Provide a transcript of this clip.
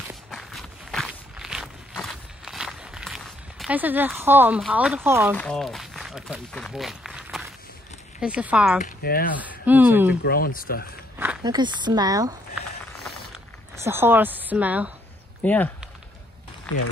This is a home, old home. Oh, I thought you said horse. It's a farm. Yeah, looks like they're growing stuff. Look at smell. It's a horse smell. Yeah. Yeah.